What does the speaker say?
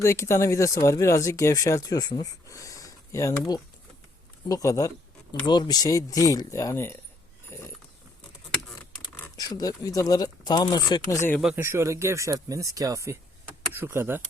Burada iki tane vidası var. Birazcık gevşeltiyorsunuz. Yani bu kadar zor bir şey değil. Yani şurada vidaları tamamen sökmenize gerek. Bakın şöyle gevşeltmeniz kafi. Şu kadar.